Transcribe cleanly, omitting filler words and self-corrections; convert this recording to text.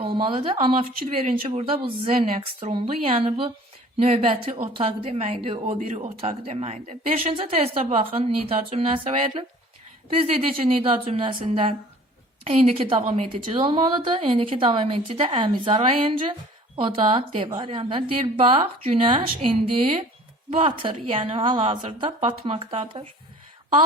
Olmalıdır. Amma fikir verin ki, burada bu the next room'dur. Yəni bu növbəti otaq deməkdir, o biri otaq deməkdir. Beşinci testə baxın, nida cümləsi verilib. Biz dedik ki, nida cümləsində indiki davam edici olmalıdır. İndiki davam edici də am, is, are, ing. O da D variantı. Deyir, bax, günəş indi batır. Yəni hal-hazırda batmaqdadır.